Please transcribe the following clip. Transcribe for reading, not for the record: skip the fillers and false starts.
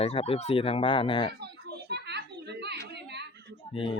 ครับ FC ทางบ้านนะฮะ นี่